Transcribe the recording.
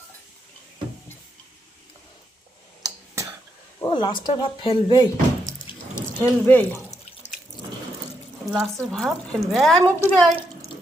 ও লাস্টের ভাত ফেলবেই ফেলবেই, লাস্টের ভাত ফেলবে। আয় মুখ দিবে আয়।